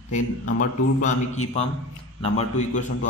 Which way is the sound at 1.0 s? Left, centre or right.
Centre.